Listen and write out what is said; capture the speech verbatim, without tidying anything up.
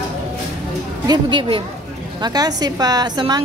Give, give him. Makasih, Pak. Semangat.